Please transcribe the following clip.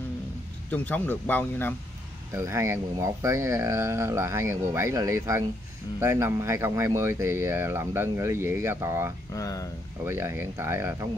Chung sống được bao nhiêu năm? Từ 2011 tới là 2017 là ly thân. Tới năm 2020 thì làm đơn ly dị ra tòa. Rồi bây giờ hiện tại là thống.